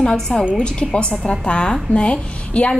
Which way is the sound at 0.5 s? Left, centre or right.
Left.